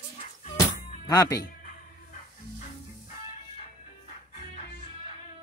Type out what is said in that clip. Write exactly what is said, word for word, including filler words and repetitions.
Poppy.